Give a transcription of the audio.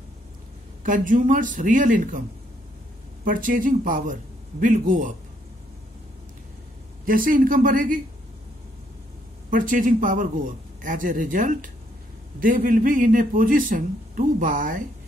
Consumers' real income, purchasing power will go up. जैसे income बढ़ेगी, purchasing power go up. As a result, they will be in a position to buy.